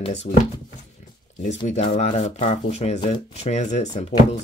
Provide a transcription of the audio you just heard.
This week. This week got a lot of powerful transits and portals.